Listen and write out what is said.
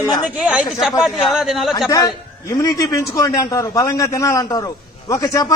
మందికి 5 చపాతీ ఎలా తినాలో చెప్పాలి. ఇమ్యూనిటీ పెంచుకోండి అంటారు, బలంగా తినాలంటారు. ఒక చపాతీ.